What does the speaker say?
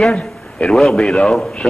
Yet? It will be, though.